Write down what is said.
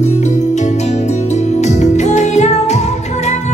फैलाव।